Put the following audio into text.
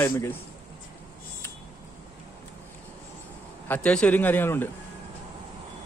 Guys. അത്യാവശ്യം ഒരു കാര്യങ്ങളുണ്ട്.